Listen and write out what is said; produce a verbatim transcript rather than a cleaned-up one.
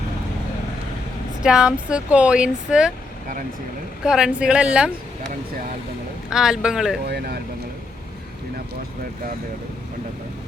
Stamps, coins, കറൻസികൾ, കറൻസികളെല്ലാം. Currency ആൽബങ്ങൾ, ആൽബങ്ങള്, coin ആൽബങ്ങൾ, പിന്നെ post കാർഡുകൾ പണ്ടത്തെ.